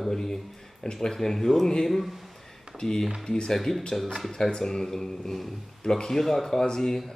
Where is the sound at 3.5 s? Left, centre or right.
Centre.